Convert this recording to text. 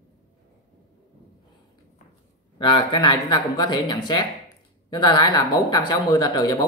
Rồi cái này chúng ta cũng có thể nhận xét. Chúng ta thấy là 460 ta trừ cho 4.